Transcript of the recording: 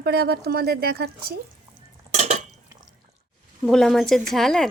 তারপরে আবার তোমাদের দেখাচ্ছি ভোলা মাছের ঝাল।